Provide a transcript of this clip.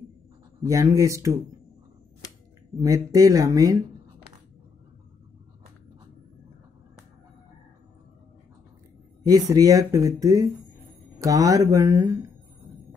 NH2 methylamine is react with carbon.